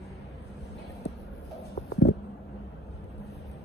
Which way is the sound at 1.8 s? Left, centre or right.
Left.